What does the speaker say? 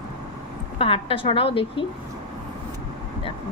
হাতটা সরাও দেখি, দেখো।